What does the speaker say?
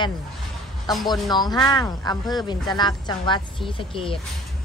น ตำบลหนองห้าง อำเภอเบญจลักษ์ จังหวัดศรีสะเกษ